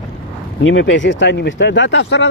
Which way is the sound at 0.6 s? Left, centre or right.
Left.